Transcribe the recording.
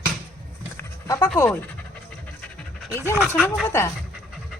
পাপা কই? এই যে আমার সোনা পাপাটা।